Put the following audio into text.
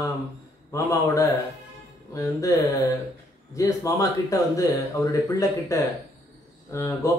மாமாவோட வந்து ஜிஎஸ் மாமா கிட்ட வந்து அவருடைய பிள்ளை கிட்ட.